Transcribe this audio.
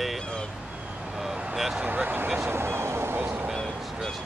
Of national recognition for post-traumatic stress.